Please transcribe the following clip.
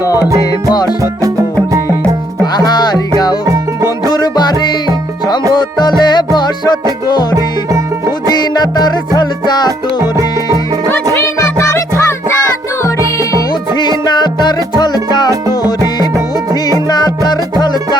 তলে বসত করি। পাহাড়ি গাঁও বন্ধুর বাড়ি, সমতলে বসত গরি, বুঝি না তার ছল চাতুরি। বুঝি না তার ছল চাতুরি। বুঝি না তার ছল চাতুরি, বুঝি না তার ছল।